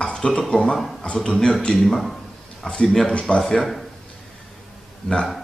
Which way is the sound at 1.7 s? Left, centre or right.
Centre.